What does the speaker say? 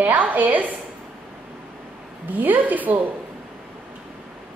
Belle is beautiful.